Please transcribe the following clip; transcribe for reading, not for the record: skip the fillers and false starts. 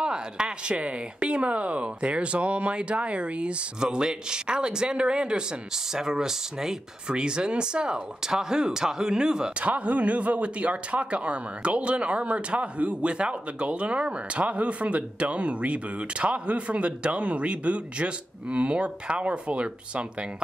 Ashe, BMO. There's all my diaries. The Lich, Alexander Anderson, Severus Snape, Frieza and Cell, Tahu, Tahu Nuva, Tahu Nuva with the Artakha armor, Golden Armor Tahu without the golden armor, Tahu from the dumb reboot, Tahu from the dumb reboot just more powerful or something.